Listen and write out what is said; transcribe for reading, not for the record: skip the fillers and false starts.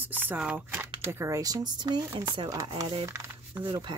Style decorations to me, and so I added a little pack.